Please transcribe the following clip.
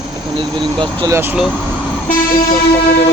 এখন ইজমিরিং বাস চলে আসলো। এইসব।